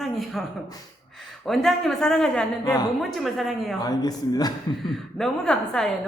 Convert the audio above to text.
사랑해요. 원장님은 사랑하지 않는데 아. 모모찜을 사랑해요. 알겠습니다. 너무 감사해요.